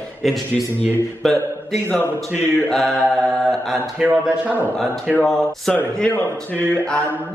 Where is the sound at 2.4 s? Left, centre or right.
Left.